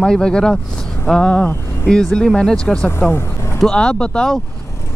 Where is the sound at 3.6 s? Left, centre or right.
Centre.